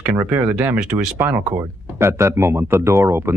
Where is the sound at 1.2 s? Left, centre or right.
Right.